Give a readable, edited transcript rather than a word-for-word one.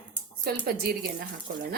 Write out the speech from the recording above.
ಸ್ವಲ್ಪ ಜೀರಿಗೆಯನ್ನು ಹಾಕೊಳ್ಳೋಣ.